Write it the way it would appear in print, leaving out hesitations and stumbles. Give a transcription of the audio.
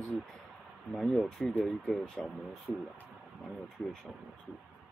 是蛮有趣的一个小魔术啦，蛮有趣的小魔术。